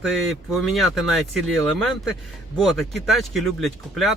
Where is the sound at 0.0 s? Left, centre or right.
Centre.